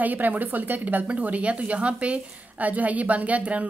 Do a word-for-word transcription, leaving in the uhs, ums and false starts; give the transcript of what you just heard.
ये primordial follicle की development हो रही है, तो यहाँ पे जो है ये बन गया।